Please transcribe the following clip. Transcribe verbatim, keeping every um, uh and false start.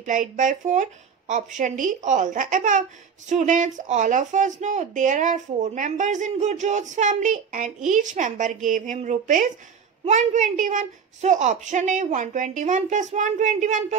Multiplied by four. Option D, all the above. Students, all of us know there are four members in Gurjot's family and each member gave him rupees one twenty-one. So option A, one twenty-one plus one twenty-one plus